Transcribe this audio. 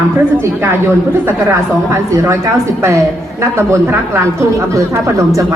พฤศจิกายน พุทธศักราช 2498 ณ ตำบลพระกลางทุ่ง อำเภอท่าพนม จังหวัด